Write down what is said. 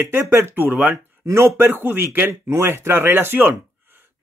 Te perturban no perjudiquen nuestra relación.